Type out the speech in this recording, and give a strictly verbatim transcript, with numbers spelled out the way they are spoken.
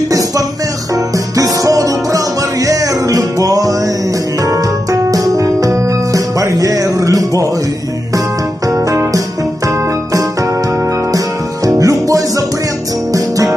Без помех ты сходу брал барьер любой, барьер любой. Любой запрет. Ты.